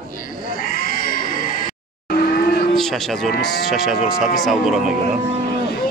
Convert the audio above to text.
6000 6100 савдо мегӯянд.